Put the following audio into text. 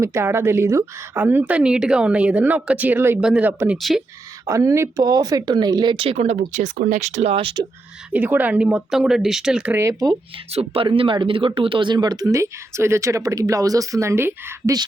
మీకు తేడా తెలీదు, అంత నీట్గా ఉన్నాయి. ఏదన్నా ఒక్క చీరలో ఇబ్బంది తప్పనిచ్చి అన్నీ పర్ఫెక్ట్ ఉన్నాయి. లేట్ చేయకుండా బుక్ చేసుకోండి. నెక్స్ట్ లాస్ట్ ఇది కూడా అండి, మొత్తం కూడా digital crepe super ఉంది మేడం. ఇది కూడా 2000 పడుతుంది. సో ఇది వచ్చేటప్పటికి బ్లౌజ్ వస్తుందండి. డిజిటల్.